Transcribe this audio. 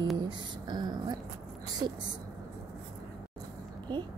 Is what? Seeds. Okay.